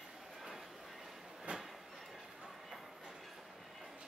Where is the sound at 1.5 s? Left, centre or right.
Right.